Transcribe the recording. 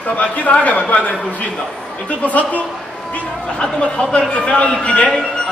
طب أكيد عجبك بقى النيتروجين ده. انتوا اتبسطتوا؟ لحد ما تحضر التفاعل الكيميائي.